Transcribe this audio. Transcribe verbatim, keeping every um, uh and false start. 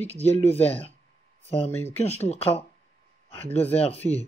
ديال le verre، فما يمكنش نلقى واحد le verre فيه.